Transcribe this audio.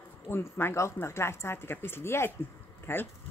Und mein Garten wird gleichzeitig ein bisschen diäten, gell?